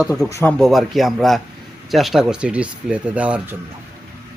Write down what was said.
যতটুকু সম্ভব আর কি আমরা চেষ্টা করছি ডিসপ্লেতে দেওয়ার জন্য।